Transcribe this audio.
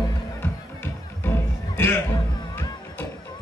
Yeah.